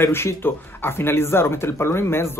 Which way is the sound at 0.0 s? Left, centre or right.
Left.